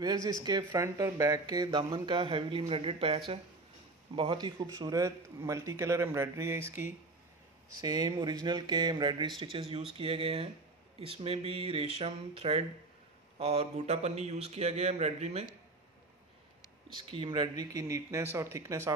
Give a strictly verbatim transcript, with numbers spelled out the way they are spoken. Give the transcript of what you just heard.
Viewers, इसके front और back के दामन का heavily embroidered patch है। बहुत ही खूबसूरत multi colour embroidery है इसकी। सेम ओरिजिनल के embroidery stitches use किए गए हैं। इसमें भी रेशम, थ्रेड और बूटा पन्नी यूज़ किया गया है एम्ब्रॉयडरी में। इसकी एम्ब्रॉयडरी की नीटनेस और थिकनेस आप।